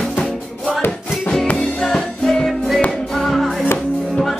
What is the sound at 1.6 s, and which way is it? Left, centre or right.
Music, centre.